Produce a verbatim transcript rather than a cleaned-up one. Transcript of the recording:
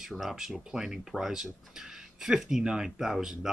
For an optional planning prize of fifty-nine thousand dollars.